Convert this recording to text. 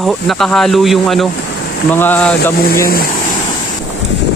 Nakahalo yung ano, mga damong yan.